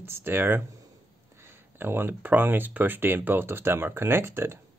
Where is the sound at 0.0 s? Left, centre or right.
Right.